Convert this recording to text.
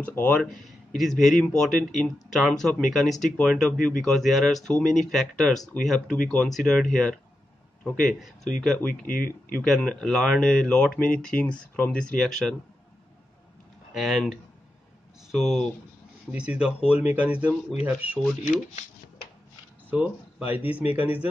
Or it is very important in terms of mechanistic point of view, because there are so many factors we have to be considered here. Okay, so you can learn a lot many things from this reaction. And so this is the whole mechanism we have showed you. So by this mechanism